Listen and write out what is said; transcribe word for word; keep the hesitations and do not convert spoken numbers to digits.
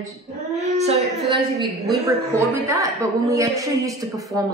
So for those of you, we record with that, but when we actually used to perform